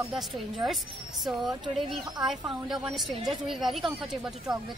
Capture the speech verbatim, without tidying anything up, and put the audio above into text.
The strangers. So today we I found a one stranger who is very comfortable to talk with.